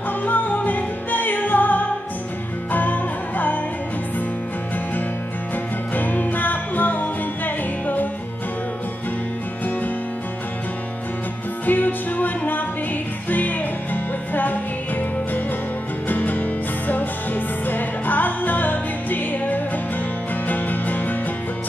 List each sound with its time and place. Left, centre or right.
0.2 s music: left
5.9 s music: left
11.6 s music: left